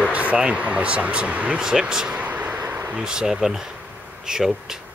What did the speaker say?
Works fine on my Samsung U6, U7 choked.